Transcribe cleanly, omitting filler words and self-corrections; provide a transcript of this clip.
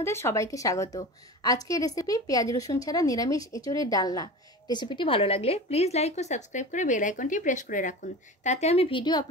আপনাদের সবাইকে স্বাগত। আজকের রেসিপি পেঁয়াজ রসুন ছাড়া নিরামিষ এঁচোড়ের ডালনা। রেসিপিটি ভালো লাগলে প্লিজ লাইক O subscribe করে বেল আইকনটি প্রেস করে রাখুন, তাতে আমি ভিডিও।